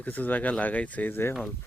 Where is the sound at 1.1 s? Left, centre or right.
Left.